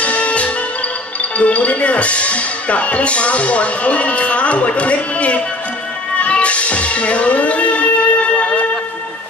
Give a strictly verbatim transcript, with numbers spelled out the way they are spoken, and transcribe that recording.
ดูดิเนี่ย กะว่ามาก่อนเขายังช้ากว่าเจ้าเล็กมันอีก แถวเอ้ย